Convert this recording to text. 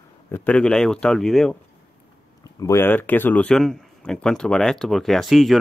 Espero que les haya gustado el video. Voy a ver qué solución encuentro para esto, porque así yo